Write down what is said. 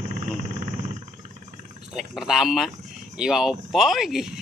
Strike pertama. Iwak opo iki?